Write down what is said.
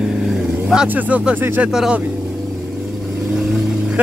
Patrzcie, co to Seicento robi.